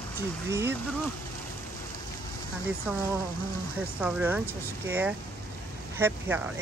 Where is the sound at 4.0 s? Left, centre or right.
Centre.